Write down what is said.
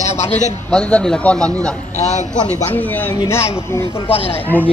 Bán cho dân. Bán cho dân thì là con bán như nào? À, con thì bán 1.200 một con này.